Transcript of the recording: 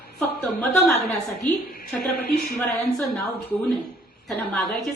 फक्त मतं मागण्यासाठी छत्रपती शिवरायांचं नाव घेऊ नये. त्यांना मागायचे.